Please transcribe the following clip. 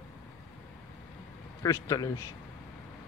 Fürchterlich.